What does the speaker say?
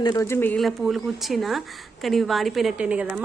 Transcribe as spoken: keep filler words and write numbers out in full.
రోజు మిగిలిన పూలు కుచ్చిన, కానీ వాడిపోయినట్టేనే కదమ్మా.